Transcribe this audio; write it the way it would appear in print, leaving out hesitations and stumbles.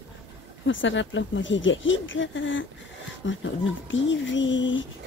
Masarap lang maghiga-higa, manood ng TV.